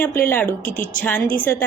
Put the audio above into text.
आपले लाडू किती छान दिसत.